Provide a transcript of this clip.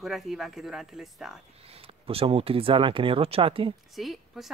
Decorativa anche durante l'estate. Possiamo utilizzarla anche nei rocciati? Sì, possiamo.